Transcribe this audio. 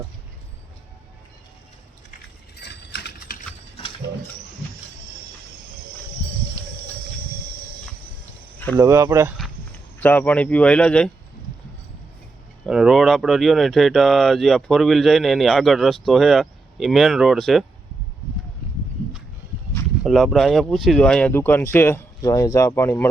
એટલે હવે આપણે ચા પાણી પીવા હેલા જાય. અને રોડ આપણો રહ્યો ને ઠેઠ જે આ ફોર વ્હીલ જાય ને એની આગળ રસ્તો છે, એ મેન રોડ છે. એટલે આપણે અહીંયા પૂછી જો, અહીંયા દુકાન છે, જો અહીંયા ચા પાણી મળે.